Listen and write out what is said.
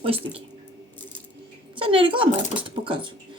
Ось такі. Це не реклама, я просто показую.